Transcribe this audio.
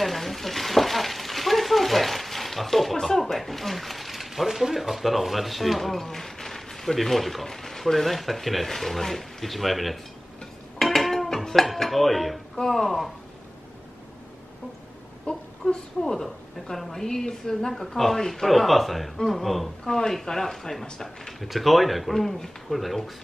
やな、そっち。あ、これ倉庫や。あ、倉庫か。これ倉庫や。あれ、これあったな、同じシリーズ。これリモージュか。これね、さっきのやつと同じ。1枚目のやつ。これはそれめっちゃ可愛いやん。かオックスフォードだから、まあイギリスなんか可愛いから。これお母さんやん。うんうん。可愛いから買いました。めっちゃ可愛いな、これ。うん。これ何、オックス